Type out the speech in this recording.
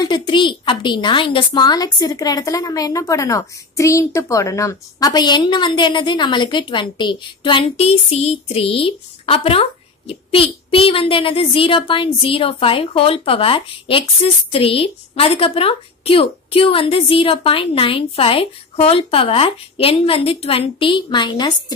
To 3 அப்படின்னா இங்க small X இருக்கிற இடத்துல நம்ம என்ன போடணும்? 3ன்ட்டு போடணும். அப்ப n வந்து என்னது நம்மளுக்கு? 20, 20 C3. அப்புறம் பி வந்து என்னது? 0.05 whole power x is 3. அதுக்கப்புறம் கியூ வந்து 0.95 whole power n வந்து 20 மைனஸ்.